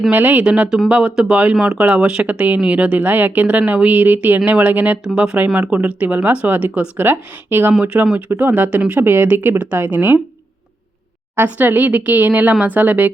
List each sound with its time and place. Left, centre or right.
0.1 s speech: right
11.3 s speech: right